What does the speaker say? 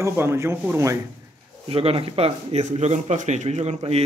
Derrubando de um por um aí. Jogando aqui pra... Isso, jogando pra frente. Vem jogando pra...